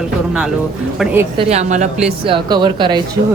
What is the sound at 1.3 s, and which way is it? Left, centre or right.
Speech, right.